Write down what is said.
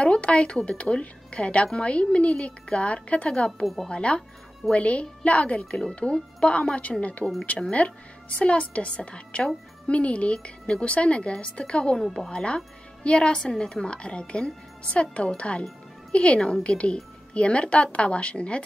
ጣይቱ ብጡል ከዳግማዊ ምኒልክ ጋር ከተጋቡ በኋላ ወሌ ለአገልግሎቱ በአማችነቱም ጭምር ስላስደሰታቸው ምኒልክ ንጉሠ ነገሥት ከሆኑ በኋላ የራስነት ማዕረግን ሰጥተውታል። ይሄ ነው እንግዲህ የምርጥ አጣባሽነት።